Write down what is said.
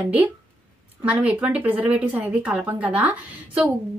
అండి. మనం ఎటువంటి ప్రిజర్వేటివ్స్ అనేది కలపం కదా. సో.